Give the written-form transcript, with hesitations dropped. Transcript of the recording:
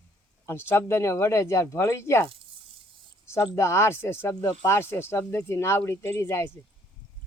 અને શબ્દને વડે જ્યારે ભળી ગયા, શબ્દ હાર છે, શબ્દ પાર છે, શબ્દથી નાવડી તરી જાય છે.